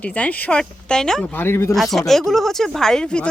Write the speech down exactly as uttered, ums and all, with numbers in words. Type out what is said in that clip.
Design short, তাই না? ভারীর ভিতরে। আচ্ছা, এগুলো হচ্ছে ভারীর ভিতরে।